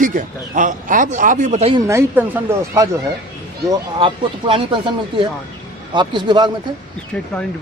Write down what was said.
ठीक है, आप ये बताइए, नई पेंशन व्यवस्था जो है, जो आपको तो पुरानी पेंशन मिलती है, आप किस विभाग में थे? State planning.